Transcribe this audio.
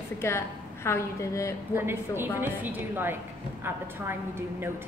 Forget how you did it, what And you thought about it. even if you do, like, at the time you do note.